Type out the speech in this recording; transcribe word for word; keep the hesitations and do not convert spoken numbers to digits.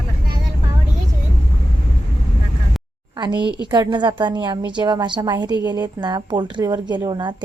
दादाला पावडी घ्यायची होईल. आणि इकडनं जाताना आम्ही जेव्हा माझ्या माहेरी गेलेत ना, पोल्ट्रीवर गेलो ना.